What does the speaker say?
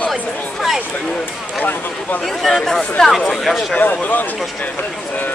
Він каже, так стало. Я ще говорю, що.